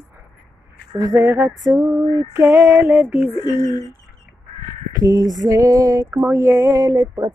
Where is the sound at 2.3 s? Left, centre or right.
Right.